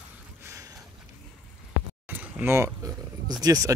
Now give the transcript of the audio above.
Но здесь.